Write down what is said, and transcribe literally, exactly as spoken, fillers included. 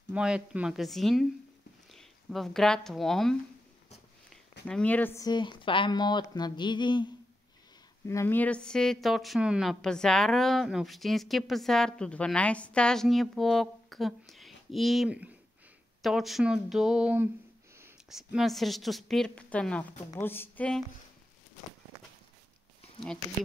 Моят магазин в град Лом. Намира се, това е молът на Диди. Намира се точно на пазара, на общинския пазар, до дванайсететажния блок и точно до срещу спирката на автобусите. Ето ги.